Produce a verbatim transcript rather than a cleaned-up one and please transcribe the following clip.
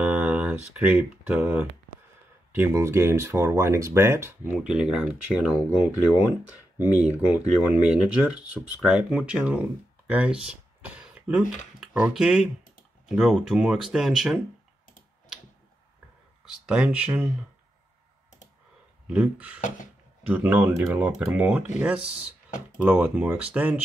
Uh, script uh, Timbles Games for one x bet, my Telegram channel Gold Leon, me Gold Leon Manager, subscribe my channel, guys. Look, okay, go to more extension, extension, look, turn on developer mode, yes, load more extension.